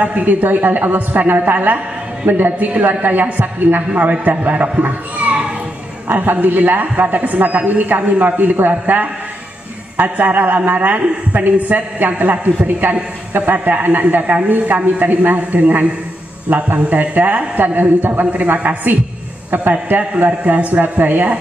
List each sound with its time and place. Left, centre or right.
0.0 s a man's voice: right